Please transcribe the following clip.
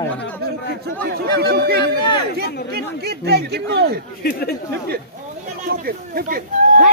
Kit, kit, kit, kit mo.